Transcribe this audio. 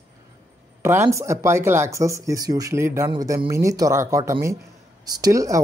Transapical access is usually done with a mini thoracotomy, still a